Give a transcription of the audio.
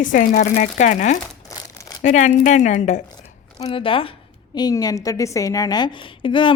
Designer നെക്കാണ്. ഇത് രണ്ടെണ്ണം ഉണ്ട്. ഒന്നിതാ ഇങ്ങനത്തെ ഡിസൈനാണ്. ഇത്.